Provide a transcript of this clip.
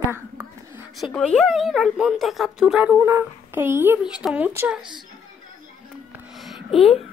Así que voy a ir al monte a capturar una, que ahí he visto muchas. Y